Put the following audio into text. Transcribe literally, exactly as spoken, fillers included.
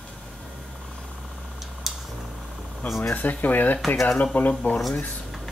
Lo que voy a hacer es que voy a despegarlo por los bordes.